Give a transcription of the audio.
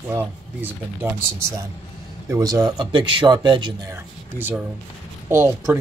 Well, these have been done since then. There was a big sharp edge in there. These are all pretty